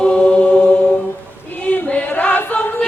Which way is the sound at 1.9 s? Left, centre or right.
Left.